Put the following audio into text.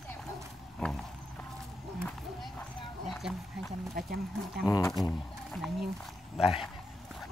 Ừ. 300, 200, 300, 200. Ừ. Là nhiêu? Ba.